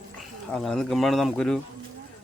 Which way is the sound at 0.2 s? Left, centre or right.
Centre.